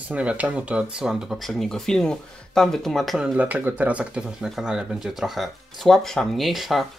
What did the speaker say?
Zastanawia czemu, to odsyłam do poprzedniego filmu. Tam wytłumaczyłem, dlaczego teraz aktywność na kanale będzie trochę słabsza, mniejsza.